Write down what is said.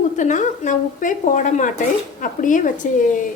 ஊற்றுனா நான் உப்பே போட மாட்டேன், அப்படியே வச்சு.